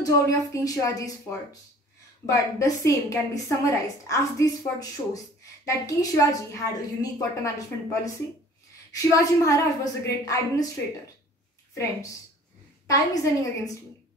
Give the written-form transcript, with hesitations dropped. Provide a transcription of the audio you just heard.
Journey of King Shivaji's forts, but the same can be summarized as these forts shows that King Shivaji had a unique water management policy. Shivaji Maharaj was a great administrator. Friends, time is running against me.